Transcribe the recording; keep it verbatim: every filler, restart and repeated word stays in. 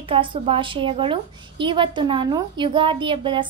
ಶುಭಾಶಯಗಳು. ಇವತ್ತು ನಾನು ಯುಗಾದಿ ಹಬ್ಬದ.